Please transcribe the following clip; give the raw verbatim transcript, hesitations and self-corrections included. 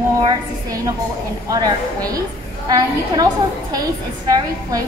More sustainable in other ways. And you can also taste it's very flavorful.